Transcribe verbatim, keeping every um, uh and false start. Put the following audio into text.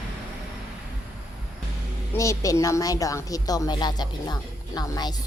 นี่เป็นหน่อไม้ดองที่ต้มไว้แล้วจ้ะพี่น้องหน่อไม้